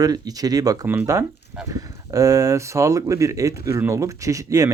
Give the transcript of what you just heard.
İçeriği bakımından sağlıklı bir et ürünü olup çeşitli yemek.